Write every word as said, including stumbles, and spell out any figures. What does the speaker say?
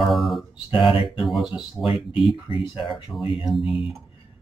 Are static. There was a slight decrease actually in the